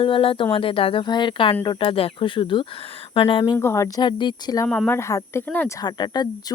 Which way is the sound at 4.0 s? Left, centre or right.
Left.